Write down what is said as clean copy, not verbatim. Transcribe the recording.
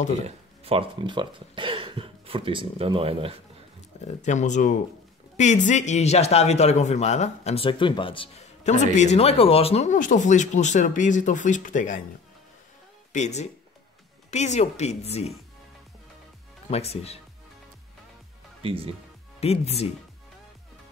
Altura. Yeah. Forte, muito forte. Fortíssimo. Não, não é, não é. Temos o Pizzi e já está a vitória confirmada, a não ser que tu empates. Temos o Pizzi, não é que eu gosto, não estou feliz por ser o Pizzi, estou feliz por ter ganho. Pizzi. Pizzi ou Pizzi? Como é que se diz? Pizzi. Pizzi.